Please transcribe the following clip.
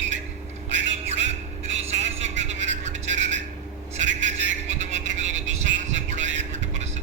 ఉంది. అయినా కూడా ఇదో సాహసోపేతమైనటువంటి చర్యనే. సరిగ్గా చేయకపోతే మాత్రం ఇది ఒక దుస్సాహసం కూడా అయ్యేటువంటి పరిస్థితి.